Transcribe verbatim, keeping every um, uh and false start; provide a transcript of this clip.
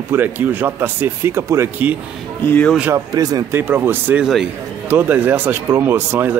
Por aqui, o J C fica por aqui e eu já apresentei para vocês aí todas essas promoções.